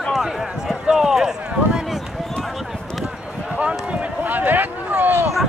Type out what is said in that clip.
Eso. Constantly pushing.